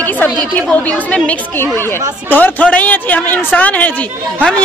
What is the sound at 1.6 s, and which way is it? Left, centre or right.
Speech, left.